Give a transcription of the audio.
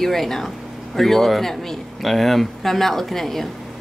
You right now. Or you're looking at me. I am. But I'm not looking at you.